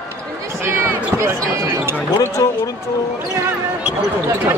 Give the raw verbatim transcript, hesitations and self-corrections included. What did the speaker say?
은주 씨, 은주 씨. 오른쪽, 오른쪽.